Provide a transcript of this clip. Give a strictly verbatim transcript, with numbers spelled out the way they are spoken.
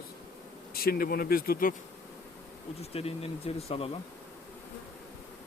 Şimdi bunu biz tutup uçuş deliğinden içeri salalım.